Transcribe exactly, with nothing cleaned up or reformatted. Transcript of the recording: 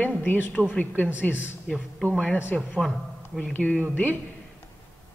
These two frequencies F two minus F one will give you the.